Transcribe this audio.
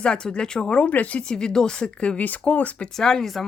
Для чого роблять всі ці відосики військових спеціальні.